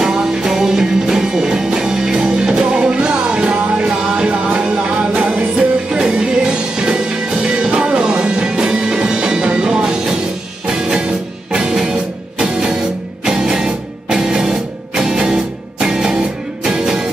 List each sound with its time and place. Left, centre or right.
0.0 s music: centre; by 5.4 s right
5.6 s music: right
11.5 s music: right